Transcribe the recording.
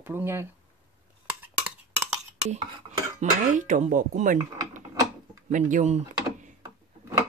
Luôn nha. Máy trộn bột của mình dùng.